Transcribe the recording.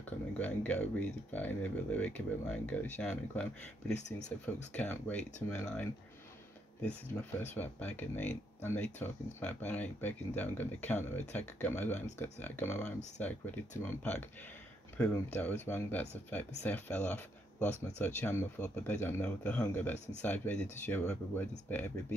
On the grind, gotta redefine every lyric, every line, gotta shine and climb. But it seems like folks can't wait to my line. This is my first rap back and they talking smack, but I ain't backing down, gonna counter attack. I got my rhymes stacked, ready to unpack. Prove 'em that was wrong, that's a fact. They say I fell off, lost my touch, I'm a flop, but they don't know the hunger that's inside, ready to show every word is bit, every beat.